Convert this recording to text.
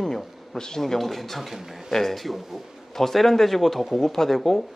용으로 쓰시는 경우도 괜찮겠네. 네. 테스트용으로. 더 세련돼지고 더 고급화되고.